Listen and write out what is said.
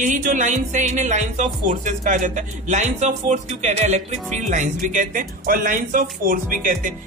यही जो लाइंस है इन्हें lines of forces कहा जाता है। Lines of force क्यों कह रहे हैं? Electric field lines भी कहते हैं और lines of force भी कहते हैं।